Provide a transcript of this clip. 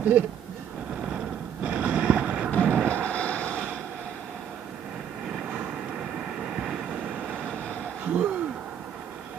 (no speech)